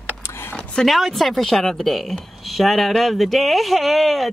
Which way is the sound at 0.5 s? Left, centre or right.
Centre.